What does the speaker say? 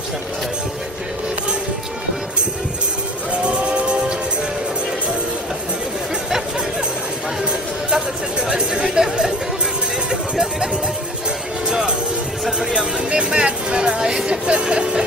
Все, це приємно. Не мед збирають.